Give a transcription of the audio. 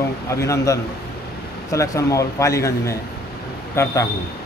अभिनंदन selection mall Paliganj में करता हूँ।